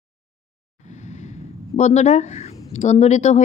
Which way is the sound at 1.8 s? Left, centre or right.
Left.